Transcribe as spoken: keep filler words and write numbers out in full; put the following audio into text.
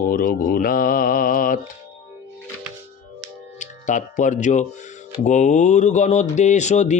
রঘুনাথ। তাৎপর্য: গৌর গণোদ্দেশ।